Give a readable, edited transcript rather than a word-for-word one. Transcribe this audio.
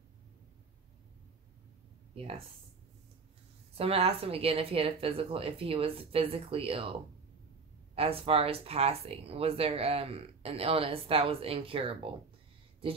Yes. So I'm going to ask him again if he had a physical, if he was physically ill as far as passing. Was there an illness that was incurable? Did